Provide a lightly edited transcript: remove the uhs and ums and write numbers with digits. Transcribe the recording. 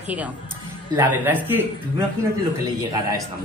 La verdad es que tú imagínate lo que le llegará a esta mujer.